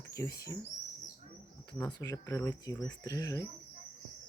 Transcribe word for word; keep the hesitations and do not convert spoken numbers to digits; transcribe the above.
Усім. От у нас вже прилетіли стрижі.